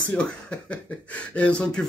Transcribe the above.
Yok. En son küfür.